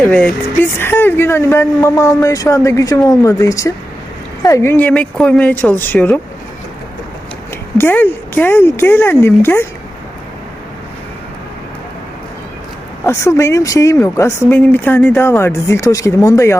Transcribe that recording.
Evet, biz her gün hani ben mama almaya şu anda gücüm olmadığı için her gün yemek koymaya çalışıyorum. Gel, gel, gel annem gel. Asıl benim şeyim yok. Asıl benim bir tane daha vardı. Ziltoş kedim. Onu da.